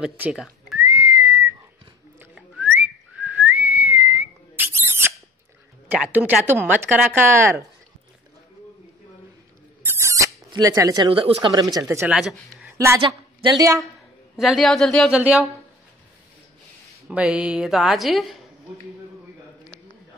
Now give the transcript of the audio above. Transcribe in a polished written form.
बच्चे का। चातुम चातुम मत करा कर। ले चल चल उधर उस कमरे में चलते, चल आजा, ला जा, जल्दी आ, जल्दी आओ, जल्दी आओ, जल्दी आओ भाई। ये तो आज ही।